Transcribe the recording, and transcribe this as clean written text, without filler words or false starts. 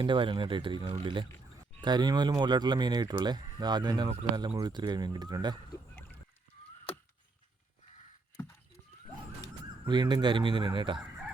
എന്റെ വലയാണ് കേട്ടോ ഇട്ടിരിക്കുന്നത് ഉള്ളിലെ. കരിമീൻ മുതൽ മുകളിലോട്ടുള്ള മീനെ കിട്ടുള്ളേ. ഇത് ആദ്യം തന്നെ നമുക്ക് നല്ല മുഴുത്തൊരു കരിമീൻ കിട്ടിയിട്ടുണ്ട്. വീണ്ടും കരിമീൻ തന്നെയാണ് കേട്ടോ.